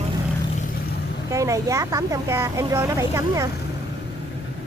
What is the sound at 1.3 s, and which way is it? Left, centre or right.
Speech, centre.